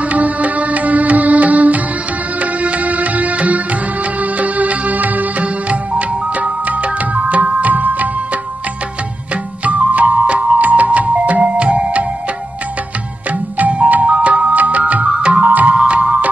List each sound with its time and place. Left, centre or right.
0.0 s music: right
9.3 s music: right
13.3 s music: right
14.0 s music: right
14.5 s music: right
15.0 s music: right
15.4 s music: right
15.7 s music: right